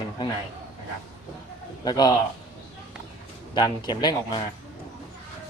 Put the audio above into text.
ข้างในนะครับ แล้วก็ ดันเข็มเร่งออกมา